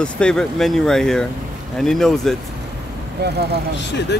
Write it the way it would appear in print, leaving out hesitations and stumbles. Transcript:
His favorite menu right here, and he knows it. Shit, they